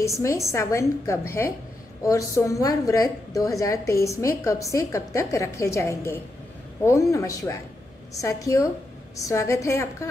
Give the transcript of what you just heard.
में सावन कब है और सोमवार व्रत 2023 में कब से कब तक रखे जाएंगे। ओम नमः शिवाय। साथियों, स्वागत है आपका।